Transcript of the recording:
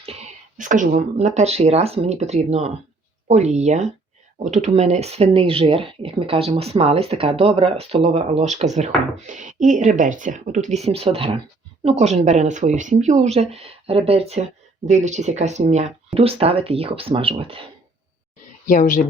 Скажу вам, на перший раз мені потрібно олія. Отут у мене свиний жир, як ми кажемо, смалець, така добра столова ложка зверху. І реберця, отут 800 грам. Ну, кожен бере на свою сім'ю вже реберця, дивлячись, яка сім'я. Йду ставити їх обсмажувати. Я вже